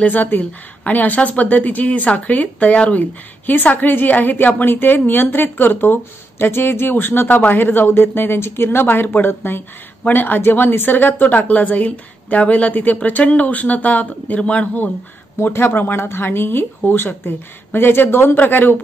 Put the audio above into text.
जातील आणि अशाच पद्धतीची ही साखळी तयार होईल. ही साखळी जी आहे ती आपण इथे नियंत्रित करतो, त्याची जी उष्णता बाहेर जाऊ देत नाही, त्यांची किरणं बाहेर पडत नाही. पण जेव्हा निसर्गात तो टाकला जाईल त्यावेळेला तिथे प्रचंड उष्णता निर्माण होऊन मोठ्या प्रमाणात हानीही होऊ शकते. म्हणजे याचे दोन प्रकारे.